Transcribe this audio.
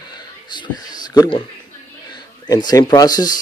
It's a good one. And same process.